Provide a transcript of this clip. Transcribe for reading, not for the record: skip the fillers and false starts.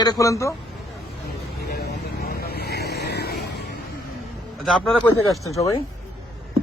এটা খোলেন তো। আচ্ছা, আপনারা কই থেকে আসছেন সবাই?